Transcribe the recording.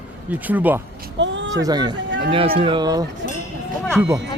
이 줄 봐. 세상에. 안녕하세요. 줄 봐.